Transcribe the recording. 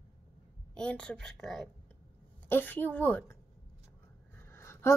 And subscribe, if you would.